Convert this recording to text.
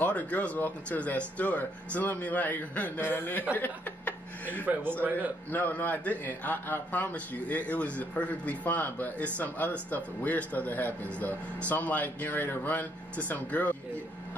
All the girls walking towards that store, so let me like run down there. And you probably woke right up. No, I didn't. I promise you, it was perfectly fine. But it's some other stuff, weird stuff that happens though. So I'm like getting ready to run to some girl. Yeah.